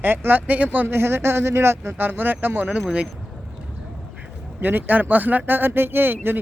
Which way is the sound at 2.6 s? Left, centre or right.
Right.